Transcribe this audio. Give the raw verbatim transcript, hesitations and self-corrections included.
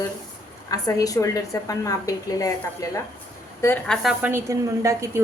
असं हे शोल्डरचं पण माप भेटलेलं आहे आता आपल्याला. तर आता आपण इथे मुंडा किती.